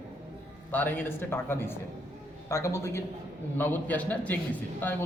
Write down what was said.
তার এগেনস্টে টাকা দিছে। টাকা বলতে কি নগদ ক্যাশ না, চেক দিছে। তাই।